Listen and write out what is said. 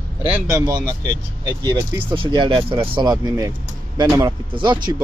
Rendben vannak, egy évet biztos, hogy el lehet vele szaladni még. Benne maradt itt az acsiba.